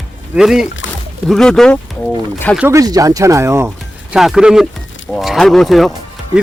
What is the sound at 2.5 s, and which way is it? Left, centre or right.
Speech, centre.